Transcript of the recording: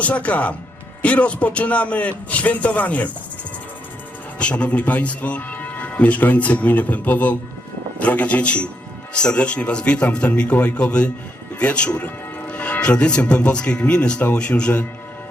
Szaka i rozpoczynamy świętowanie. Szanowni Państwo, mieszkańcy gminy Pępowo, drogie dzieci, serdecznie Was witam w ten mikołajkowy wieczór. Tradycją pępowskiej gminy stało się, że